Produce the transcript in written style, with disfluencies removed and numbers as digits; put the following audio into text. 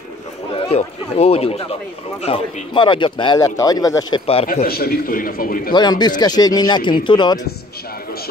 Jó, úgy. Na, maradj ott mellette, hagyj vezess egy pár kört. Olyan büszkeség, mint nekünk, tudod?